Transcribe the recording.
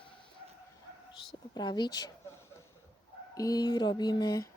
Muszę sobie poprawić. I robimy.